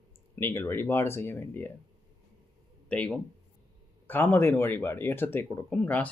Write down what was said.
நீங்கள் வழிபாடு செய்ய வேண்டிய தெய்வம் காமதேனு வழிபாடு ஏற்றத்தை கொடுக்கும். ராசி.